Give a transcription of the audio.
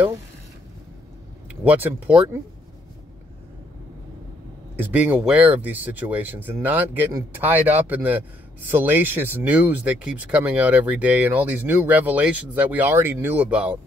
What's important is being aware of these situations and not getting tied up in the salacious news that keeps coming out every day and all these new revelations that we already knew about.